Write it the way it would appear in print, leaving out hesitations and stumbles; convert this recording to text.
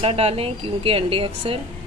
डालें, क्योंकि अंडे अक्सर।